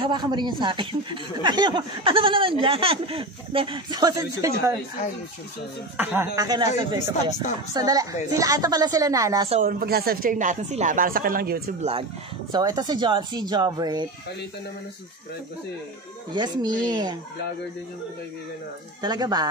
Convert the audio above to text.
Hawakan mo rin yun sa akin. Ayaw, ano ba naman yan? So, si John. Akin na, subscribe ko kayo. Sandali. Sila, ito pala sila Nana. So, pagsasubscribe natin sila para sa kanilang YouTube vlog. So, ito si John, si Jobert. Palitan naman ng subscribe kasi Yes, me. Vlogger din yung kaibigan namin. Talaga ba?